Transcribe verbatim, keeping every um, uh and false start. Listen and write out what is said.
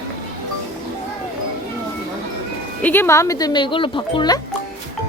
이게 마음에 들면 이걸로 바꿀래?